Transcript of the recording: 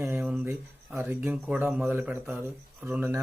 ఉంది. ఆ రిగ్గింగ్ కూడా మొదలు పెడతారు. 2 నెలలు.